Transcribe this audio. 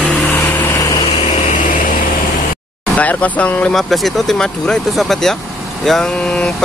KR 015 itu tim Madura itu sobat ya, yang